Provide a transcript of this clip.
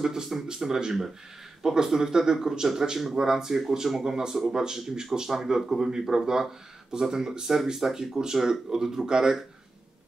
To z tym radzimy. Po prostu my wtedy, kurczę, tracimy gwarancję, kurczę, mogą nas obarczyć jakimiś kosztami dodatkowymi, prawda? Poza tym serwis taki, kurczę, od drukarek.